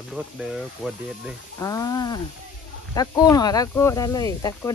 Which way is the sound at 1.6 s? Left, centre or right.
Centre.